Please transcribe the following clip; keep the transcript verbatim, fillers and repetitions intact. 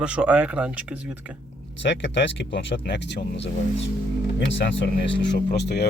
Хорошо, а екранчики звідки? Це китайський планшет Nexion називається. Він сенсорний, якщо що. Просто я